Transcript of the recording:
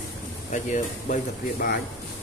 ប្រហែលជា3ស្លាបព្រាបាយ។